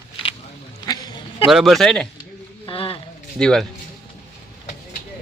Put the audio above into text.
બરાબર થાય ને? હા. દિવાલ.